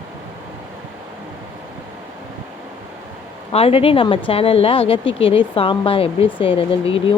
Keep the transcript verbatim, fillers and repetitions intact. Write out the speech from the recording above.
Already நம்ம சேனலில் அகத்திக்கீரை சாம்பார் எப்படி செய்கிறது வீடியோ.